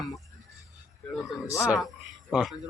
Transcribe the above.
75 ரூபா. சரி.